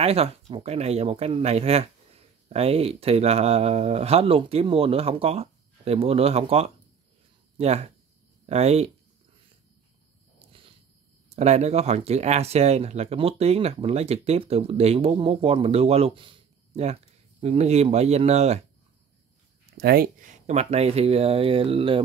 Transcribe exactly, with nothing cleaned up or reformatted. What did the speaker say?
Thôi, một cái này và một cái này thôi ha. Đấy thì là hết luôn, kiếm mua nữa không có, thì mua nữa không có nha. Đấy, ở đây nó có phần chữ a xê nè, là cái mút tiếng nè, mình lấy trực tiếp từ điện bốn mươi mốt vôn mình đưa qua luôn nha. Nó ghim bởi Zener rồi. Đấy, cái mạch này thì.